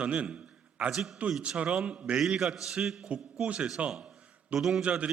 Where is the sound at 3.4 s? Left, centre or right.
Right.